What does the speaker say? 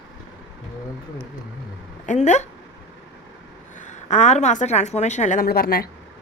എന്ത്? 6 മാസം ട്രാൻസ്ഫോർമേഷൻ അല്ലേ നമ്മൾ പറഞ്ഞേ?